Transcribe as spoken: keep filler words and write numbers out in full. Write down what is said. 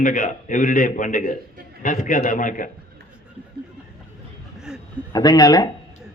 పండగ, ఎవ్రీడే పండగ, దస్కా ధమాకా. అర్థం కాలే?